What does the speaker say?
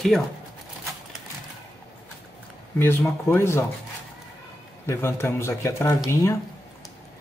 Aqui, ó. Mesma coisa, ó. Levantamos aqui a travinha.